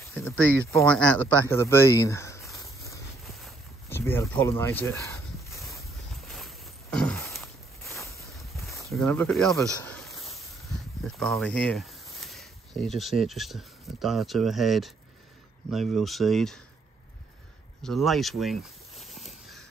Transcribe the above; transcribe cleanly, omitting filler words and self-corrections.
I think the bees bite out the back of the bean to be able to pollinate it. So we're going to have a look at the others. This barley here. So you just see it just a day or two ahead. No real seed. There's a lacewing.